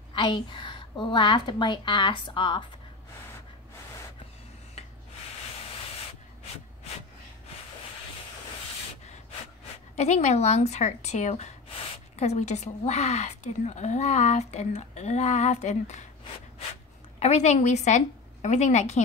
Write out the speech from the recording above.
I laughed my ass off. I think my lungs hurt too, because we just laughed and laughed and laughed, and everything we said, everything that came